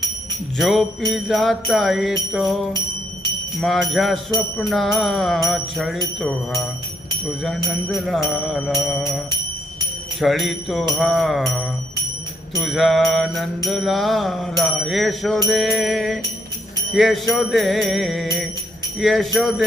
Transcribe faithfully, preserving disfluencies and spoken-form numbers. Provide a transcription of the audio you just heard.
झोपी जाता येतो माझ्या स्वप्ना, छळीतो हा तुझा नंदलाला, छळीतो हा तुझा नंदलाला. यशोदे यशोदे यशोदे.